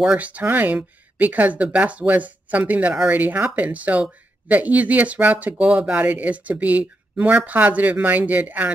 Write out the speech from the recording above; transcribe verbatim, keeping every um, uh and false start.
worst time because the best was something that already happened. So the easiest route to go about it is to be more positive minded and